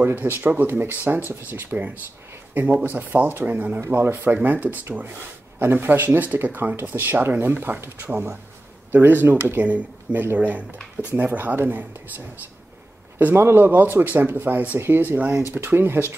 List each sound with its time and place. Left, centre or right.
0.0 s speech: right
3.8 s speech: right
4.4 s speech: right
13.2 s speech: right